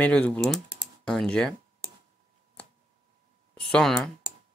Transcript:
Melodi bulun önce. Sonra.